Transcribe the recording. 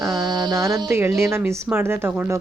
ನಾನಂತೂ ಎಳ್ನೀರನ್ನ ಮಿಸ್ ಮಾಡದೆ ತೊಗೊಂಡು.